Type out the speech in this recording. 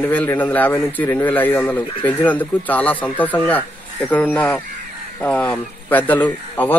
2250 నుంచి 2500 పెంచినందుకు చాలా సంతోషంగా ఇక్కడున్న పెద్దలు.